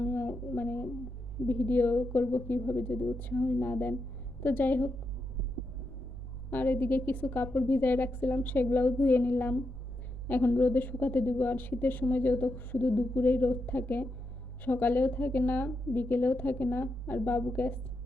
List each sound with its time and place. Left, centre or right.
0.0 s a sound: left
1.5 s a woman's voice: left
6.5 s a woman's voice: left